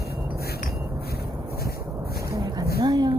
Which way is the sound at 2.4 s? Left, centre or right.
Right.